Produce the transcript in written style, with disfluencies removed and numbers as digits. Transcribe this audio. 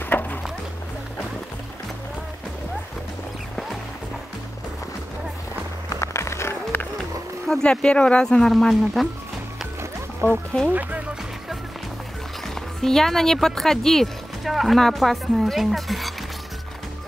Ну, для первого раза нормально, да? Окей. Сияна, не подходи. Она опасная женщина.